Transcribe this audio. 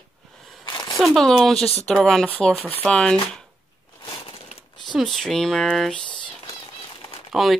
Some balloons just to throw around the floor for fun. Some streamers. Only